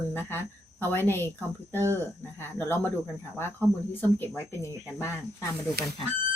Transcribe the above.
นะคะเอาไว้ในคอมพิวเตอร์นะคะเดี๋ยวเรามาดูกันค่ะว่าข้อมูลที่ส้มเก็บไว้เป็นยังไงกันบ้าง ตามมาดูกันค่ะ